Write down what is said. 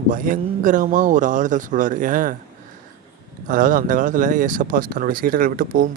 பயங்கரமாக ஒரு ஆறுதல் சொல்கிறாரு. ஏன்? அதாவது அந்த காலத்தில் ஏசப்பா தன்னுடைய சீடர்களை விட்டு.